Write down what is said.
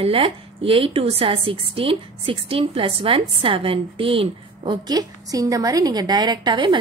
8 2s are 16, 16 plus 1 17. Okay, so இந்த மாதிரி நீங்கள் டைரெக்டாகவே.